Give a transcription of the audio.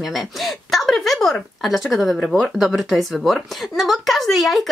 Dobry wybór! A dlaczego dobry wybór? Dobry to jest wybór? No bo każde jajko